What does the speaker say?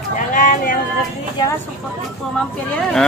Jangan yang sini jangan lupa mampir ya.